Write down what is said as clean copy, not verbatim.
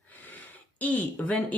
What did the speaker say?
І wenn.